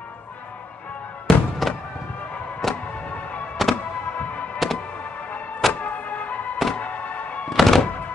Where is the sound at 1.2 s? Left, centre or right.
Centre.